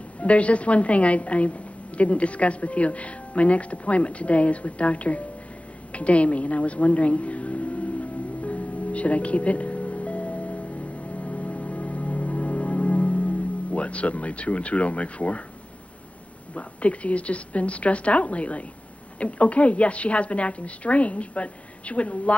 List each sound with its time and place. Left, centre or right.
0.2 s a woman's voice: left
5.9 s a sound: left
13.7 s a woman's voice: left
16.5 s a woman's voice: left